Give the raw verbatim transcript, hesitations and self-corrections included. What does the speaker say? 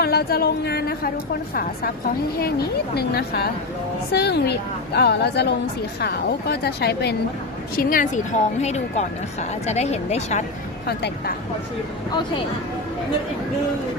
ก่อนเราจะลงงานนะคะ ทุกคนค่ะซับเขาให้แห้งนิดนึงนะคะ ซึ่งวิเอ่อเราจะลงสีขาวก็จะใช้เป็นชิ้นงานสีทองให้ดูก่อนนะคะ จะได้เห็นได้ชัดความแตกต่าง โอเค หนึ่งอีกหนึ่ง